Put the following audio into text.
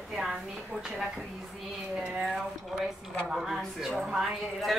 Anni o c'è la crisi oppure si va avanti, cioè ormai è la